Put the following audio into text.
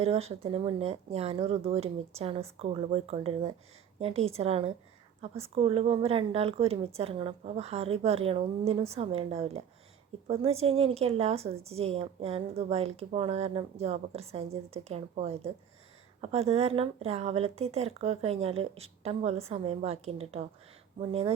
ഒരു വർഷത്തിന് മുന്നേ ഞാനും ഋതു ഒരുമിച്ചാണ് സ്കൂളിൽ പോയിക്കൊണ്ടിരുന്നത്. ഞാൻ ടീച്ചറാണ്. അപ്പോൾ സ്കൂളിൽ പോകുമ്പോൾ രണ്ടാൾക്കും ഒരുമിച്ച് ഇറങ്ങണം. അപ്പോൾ ഹറി പറയണം, ഒന്നിനും സമയം ഉണ്ടാവില്ല. ഇപ്പോൾ എന്ന് വെച്ച് കഴിഞ്ഞാൽ എനിക്കെല്ലാം ആസ്വദിച്ച് ചെയ്യാം. ഞാൻ ദുബായിലേക്ക് പോണ കാരണം ജോബൊക്കെ റിസൈൻ ചെയ്തിട്ടൊക്കെയാണ് പോയത്. അപ്പോൾ അത് കാരണം രാവിലത്തെ ഈ തിരക്കൊക്കെ കഴിഞ്ഞാൽ ഇഷ്ടം പോലെ സമയം ബാക്കിയുണ്ട് കേട്ടോ. മുന്നേന്ന്.